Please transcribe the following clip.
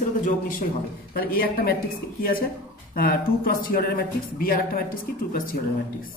তো যোগ নিশ্চয়ই হবে। তাহলে এ একটা ম্যাট্রিক্স কি আছে? 2 ক্রস 3 অর্ডারের ম্যাট্রিক্স। বি আর একটা ম্যাট্রিক্স কি? 2 ক্রস 3 অর্ডারের ম্যাট্রিক্স।